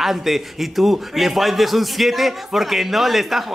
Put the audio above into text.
Y tú le pones un 7 porque no le estás.